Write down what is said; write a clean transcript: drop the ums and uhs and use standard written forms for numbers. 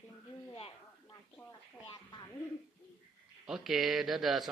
Juga nanti nggak kelihatan. Oke, dadah.